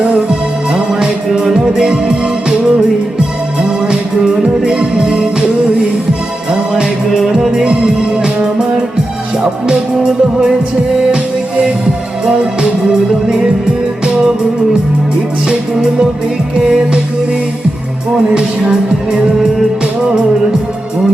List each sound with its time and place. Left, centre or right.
0.7 s music: right
4.6 s music: right
7.1 s music: centre
12.2 s music: right
15.4 s music: centre
18.7 s music: centre